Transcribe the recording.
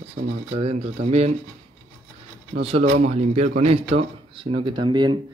Pasamos acá adentro también. No solo vamos a limpiar con esto, sino que también.